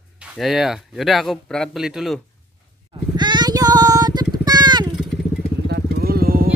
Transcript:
Ya, yaudah aku berangkat beli dulu. Ayo, cepetan. Bentar dulu.